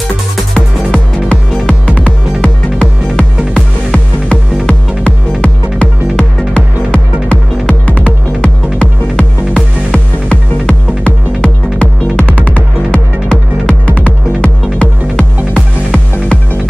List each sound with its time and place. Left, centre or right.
0.6 s music: left